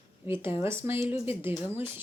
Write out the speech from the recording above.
Вітаю вас, мої любі! Дивимось,